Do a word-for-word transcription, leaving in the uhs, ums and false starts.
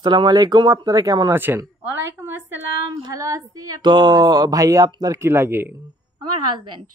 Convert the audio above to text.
আসসালামু আলাইকুম, আপনারা কেমন আছেন? ওয়ালাইকুম আসসালাম, ভালো আছি। তো ভাইয়া আপনার কি লাগে? আমার হাজবেন্ড।